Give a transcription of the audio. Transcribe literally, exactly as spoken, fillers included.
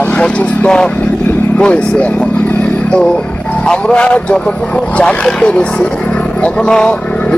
প্রশস্ত হয়েছে এখন। তো আমরা যতটুকু জানতে পেরেছি, এখনো।